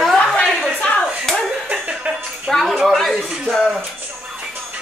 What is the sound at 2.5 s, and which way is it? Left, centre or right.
Speech, centre.